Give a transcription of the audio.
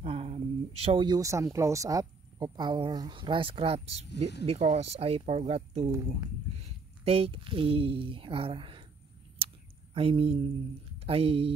Show you some close up of our rice crops because I forgot to take a I mean I